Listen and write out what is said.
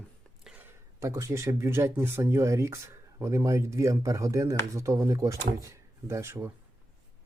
Також є ще бюджетні Sanyo RX. Вони мають 2 Ампер години, але зато вони коштують дешево.